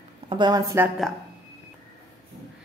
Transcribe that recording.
അപ്പോൾ മനസ്സിലാക്കുക.